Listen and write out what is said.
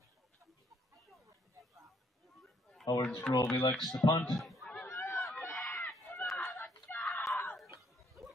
Howards Grove elects to punt.